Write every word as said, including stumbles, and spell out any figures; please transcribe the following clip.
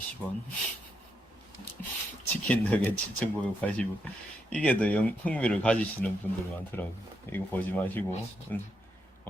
십 원. 치킨 너겟 칠천구백팔십 원. 이게 더 영- 흥미를 가지시는 분들이 많더라고요. 이거 보지 마시고.